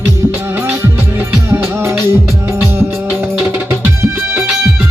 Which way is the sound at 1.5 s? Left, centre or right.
Right.